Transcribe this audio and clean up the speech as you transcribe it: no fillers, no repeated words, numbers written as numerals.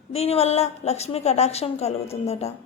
దీనివల్ల లక్ష్మీ కటాక్షం కలుగుతుందట.